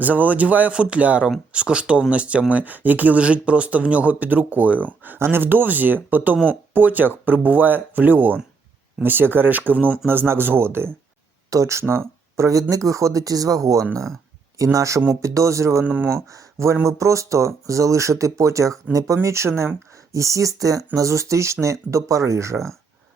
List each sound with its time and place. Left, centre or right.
0.0 s speech: right
11.5 s speech: right
15.8 s speech: right
16.0 s speech: right
20.1 s speech: right